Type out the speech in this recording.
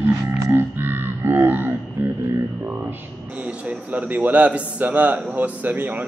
شيء في الأرض ولا في السماء وهو السميع.